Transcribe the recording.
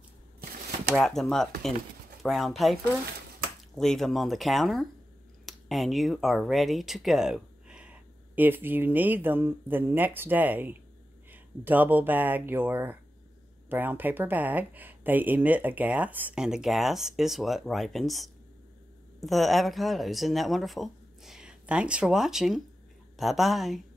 Wrap them up in brown paper, leave them on the counter, and you are ready to go. If you need them the next day, double bag your brown paper bag. They emit a gas, and the gas is what ripens the avocados. Isn't that wonderful? Thanks for watching. Bye-bye.